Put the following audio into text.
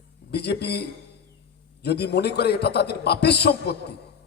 BJP যদি মনে করে এটা তাদের বাপের সম্পত্তি।